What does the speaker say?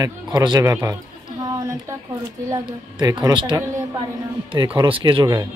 খরচের ব্যাপার। হ্যাঁ, অনেকটা খরচই লাগে। তো এই খরচটা, আমি পারি না। তো এই খরচ কে যোগায়?